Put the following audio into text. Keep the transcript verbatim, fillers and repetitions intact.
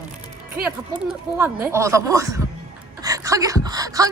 그냥 다 뽑, 뽑았네. 어, 다 뽑았어. 가격, 가격.